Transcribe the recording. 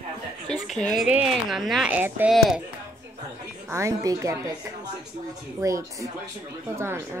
Just kidding, I'm not epic. I'm big epic. Wait, hold on.